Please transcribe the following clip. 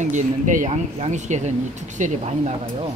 게 있는데 양식에서는 이 둑셀이 많이 나가요.